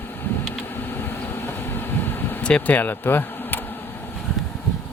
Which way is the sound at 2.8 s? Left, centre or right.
Left.